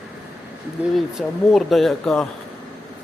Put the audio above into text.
Дивіться, морда яка.